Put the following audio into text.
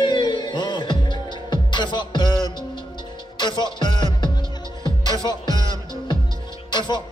FAM, FAM, FAM, FAM.